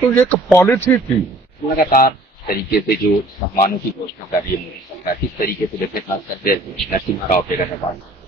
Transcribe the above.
तो ये एक पॉलिसी थी। लगातार तरीके से जो सम्मानों की घोषणा कर रही है मोदी सरकार, किस तरीके से देखते हैं, खास करके नरसिम्हा राव की अगर मैं बात।